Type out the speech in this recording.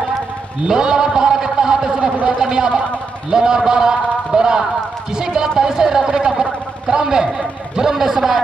Loan number 12 के तहत इस समय फुटबॉल का नियम लोन नंबर 12 द्वारा किसी गलत तरह से रोकने का क्रम में जुर्म में समय।